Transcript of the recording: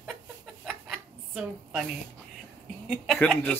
So funny. Couldn't just.